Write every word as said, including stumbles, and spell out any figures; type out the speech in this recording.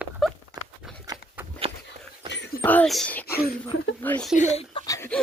Ale się kurwa powaliłem.